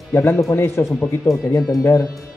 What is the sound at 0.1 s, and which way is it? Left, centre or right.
Speech, left.